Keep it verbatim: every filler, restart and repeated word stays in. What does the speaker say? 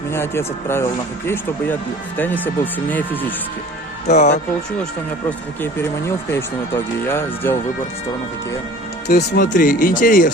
Меня отец отправил на хоккей, чтобы я в теннисе был сильнее физически. Так, Так получилось, что меня просто хоккей переманил в конечном итоге, и я сделал выбор в сторону хоккея. Ты смотри, интересно.